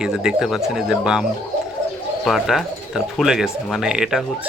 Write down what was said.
এই যে দেখতে পাচ্ছেন, এই যে বাম পাটা তার ফুলে গেছে, মানে এটা হচ্ছে।